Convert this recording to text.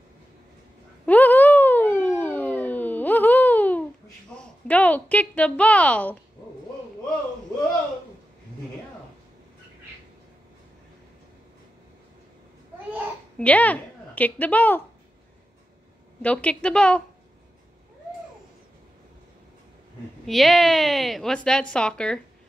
Woohoo! Woohoo! Where's your ball? Go kick the ball. Whoa, whoa, whoa, whoa. Yeah. Yeah, kick the ball. Go kick the ball. Yay! What's that, soccer?